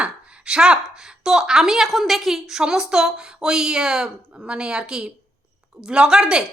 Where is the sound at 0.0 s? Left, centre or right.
Centre.